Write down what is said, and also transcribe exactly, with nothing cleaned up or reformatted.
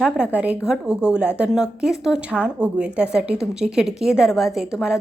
अशा प्रकारे घट उगवला तर नक्कीच तो छान उगवेल. त्यासाठी तुमची खिडकी, दरवाजे तुम्हाला.